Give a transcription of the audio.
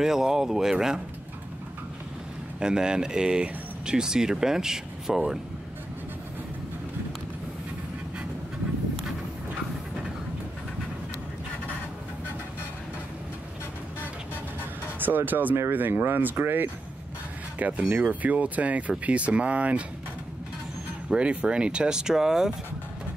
Rail all the way around, and then a two-seater bench forward. Seller tells me everything runs great. Got the newer fuel tank for peace of mind. Ready for any test drive.